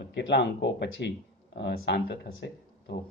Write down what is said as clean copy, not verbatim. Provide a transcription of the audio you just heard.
કેટલા અંકો પછી શાંત થશે? તો